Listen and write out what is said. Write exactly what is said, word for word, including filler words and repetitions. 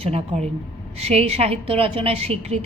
করেন। সেই সাহিত্য রচনার স্বীকৃতি।